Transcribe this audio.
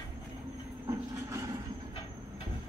(no speech)